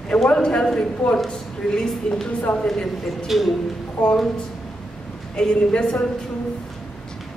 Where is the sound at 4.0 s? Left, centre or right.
Left.